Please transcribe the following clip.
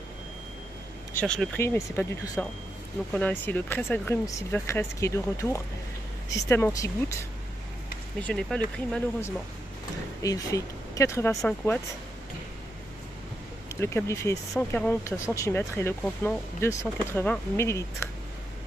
Je cherche le prix, mais c'est pas du tout ça. Donc on a ici le presse-agrumes Silvercrest qui est de retour. Système anti-gouttes. Mais je n'ai pas le prix malheureusement. Et il fait 85 watts. Le câble il fait 140 cm et le contenant 280 ml.